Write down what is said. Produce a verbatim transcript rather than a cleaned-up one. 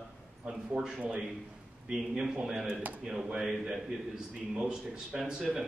Unfortunately, being implemented in a way that it is the most expensive and